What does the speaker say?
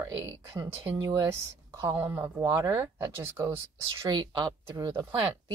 A continuous column of water that just goes straight up through the plant.